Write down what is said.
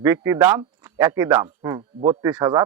বিক্রির দাম একই দাম, 32,000।